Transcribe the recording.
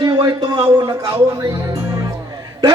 હોય તો આવો, નક આવો નહીં.